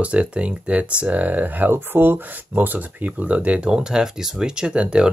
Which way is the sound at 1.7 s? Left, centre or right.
Right.